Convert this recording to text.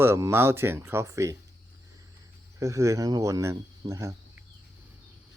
Mountain Coffee ก็คือข้างบนนั้นนะครับ